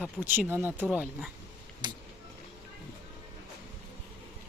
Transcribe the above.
Капучино натуральна.